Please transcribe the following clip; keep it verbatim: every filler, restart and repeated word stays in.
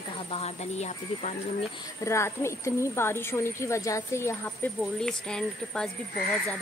कहा बाहर डाली, यहाँ पे भी पानी जम गया। रात में इतनी बारिश होने की वजह से यहाँ पे बोली स्टैंड के पास भी बहुत ज़्यादा।